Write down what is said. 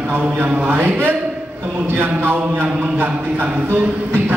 Kaum yang lain, kemudian kaum yang menggantikan itu tidak.